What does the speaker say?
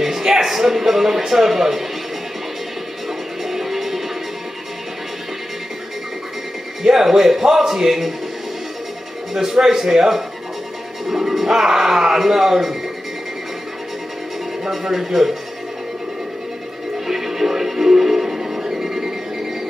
Yes, and we've got another turbo. Yeah, we're partying this race here. Ah, no. Not very good.